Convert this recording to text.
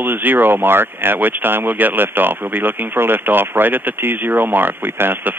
The zero mark, at which time we'll get liftoff. We'll be looking for liftoff right at the T0 mark. We pass the